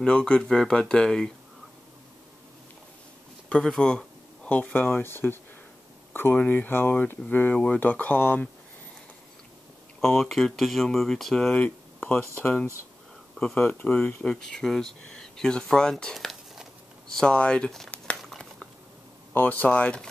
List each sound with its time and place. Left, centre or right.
0.0 s speech: centre
3.4 s speech: centre
4.5 s speech: left
9.9 s speech: centre
12.0 s a sound: left
12.4 s speech: left
14.2 s speech: centre
18.2 s a sound: centre
19.3 s speech: left